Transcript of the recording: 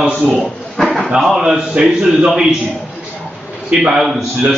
诉我。然后呢，谁是重力矩？150的。